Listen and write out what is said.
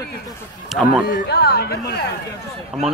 Amon.